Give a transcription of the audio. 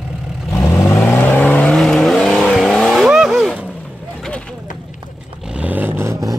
Woohoo!